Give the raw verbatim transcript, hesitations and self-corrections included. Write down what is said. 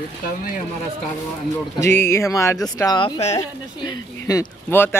करना ही हमारा staff unload कर। जी, ये हमारा जो स्टाफ है बहुत।